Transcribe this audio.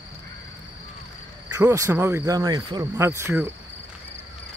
Čuo sam ovih dana informaciju.